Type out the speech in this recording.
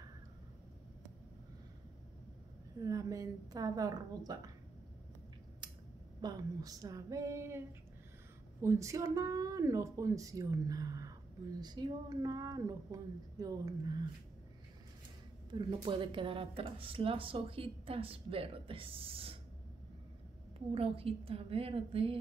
La mentada ruda. Vamos a ver. ¿Funciona? No funciona. Funciona, no funciona. Pero no puede quedar atrás las hojitas verdes. Pura hojita verde.